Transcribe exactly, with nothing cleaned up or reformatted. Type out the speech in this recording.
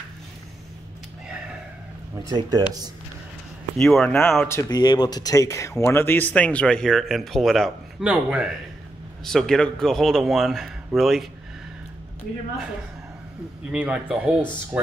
Let me take this. You are now to be able to take one of these things right here and pull it out. No way. So get a go hold of one, really. Use your muscles. You mean like the whole square?